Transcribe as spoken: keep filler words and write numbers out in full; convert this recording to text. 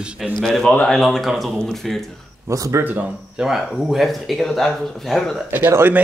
En bij de Waddeneilanden kan het tot honderdveertig. Wat gebeurt er dan? Zeg maar, hoe heftig? Ik heb dat eigenlijk, of hebben we dat, heb jij dat ooit mee?